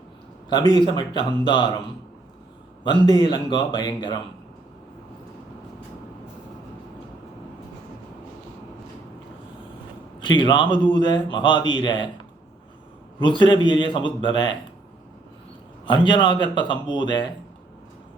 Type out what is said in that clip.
கபீசமட்சஹந்தாரம் வந்தே லங்கா பயங்கரம். ஸ்ரீ ராமதூத மகாதீர ருத்ரவீரிய சமுத்பவ அஞ்சனாகர்ப்ப சம்பூத.